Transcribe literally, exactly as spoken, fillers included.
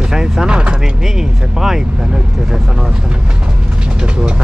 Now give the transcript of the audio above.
Se sanoi, että niin, mihin se paikka nyt, ja se sanoi, että, että tuota,